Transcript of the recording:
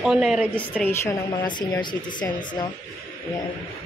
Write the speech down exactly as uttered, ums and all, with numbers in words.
Online registration ng mga senior citizens, no? Ayan.